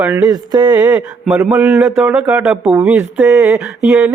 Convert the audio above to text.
పండిస్తే, మరుమల్లె తోటకాడ పువ్విస్తే.